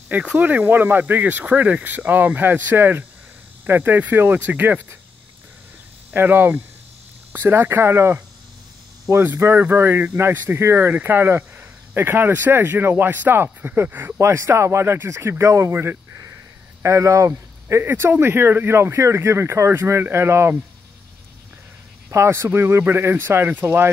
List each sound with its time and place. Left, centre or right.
0.1 s speech: centre
6.1 s speech: right
14.1 s speech: right
16.8 s speech: right
22.1 s speech: right